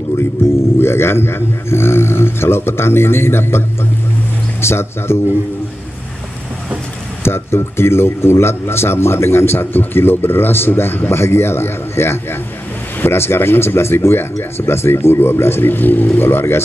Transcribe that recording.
Ribu ya kan. Nah, kalau petani ini dapat satu kilo kulat sama dengan 1 kilo beras sudah bahagialah ya. Beras sekarang kan 11.000 ya, 11.000, 12.000. Kalau harga.